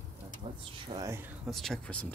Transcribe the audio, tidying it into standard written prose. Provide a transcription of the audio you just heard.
Let's check for some